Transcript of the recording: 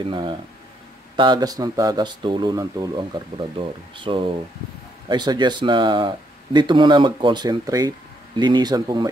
Na tagas ng tagas, tulo ng tulo ang karburador. So, I suggest na dito muna mag-concentrate, linisan pong.